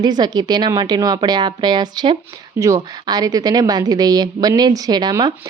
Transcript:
શકીએ તેના માટેનો આપણે આ પ્રયાસ છે. જુઓ, આ રીતે તેને બાંધી દઈએ બંને છેડામાં.